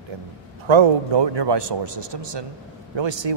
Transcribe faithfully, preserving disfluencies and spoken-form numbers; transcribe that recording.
and probe nearby solar systems and really see.